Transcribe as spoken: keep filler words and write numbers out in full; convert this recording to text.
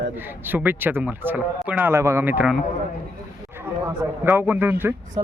शुभेच्छा तुम्हाला. चला, पण आला बघा मित्रांनो. गाव कोणतं तुमचं?